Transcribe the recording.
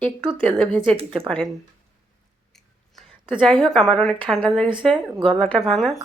একটু তেলে ভেজে দিতে পারেন। তো যাই হোক, আমার অনেক ঠান্ডা লেগেছে, গলাটা ভাঙা।